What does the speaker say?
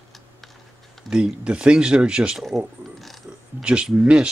The things that are just missed.